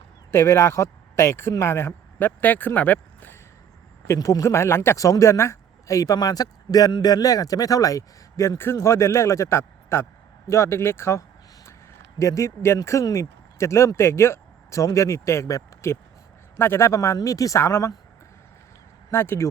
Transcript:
แต่เวลาเขาแตกขึ้นมานะครับแบบแตกขึ้นมาแบบ เป็นภูมิขึ้นมาหลังจาก2 เดือนนะไอประมาณสักเดือนแรกอาจจะไม่เท่าไหร่เดือนครึ่งเพราะเดือนแรกเราจะตัดยอดเล็กๆเขา เดือนครึ่งนี่จะเริ่มแตกเยอะ2 เดือนนี่แตกแบบเก็บ น่าจะได้ประมาณมีดที่3แล้วมั้ง น่าจะอยู่